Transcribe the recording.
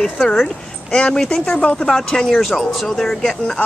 Third, and we think they're both about 10 years old, so they're getting up.